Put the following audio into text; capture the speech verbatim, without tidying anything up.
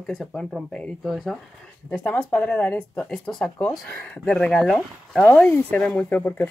Que se pueden romper y todo eso. Está más padre dar esto, estos sacos de regalo. Ay, se ve muy feo porque es